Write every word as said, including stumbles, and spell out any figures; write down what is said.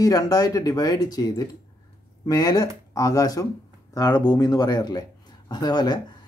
രണ്ടായിട്ട് ഡിവൈഡ് ചെയ്തിട്ട് മേലെ ആകാശം താഴെ ഭൂമി എന്ന് പറയാറില്ലേ, അതേപോലെ.